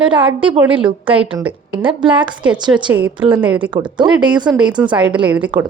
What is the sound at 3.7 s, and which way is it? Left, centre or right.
Speech, centre.